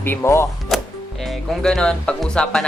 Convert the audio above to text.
Mo. Eh, kung ganon, pag-usapan.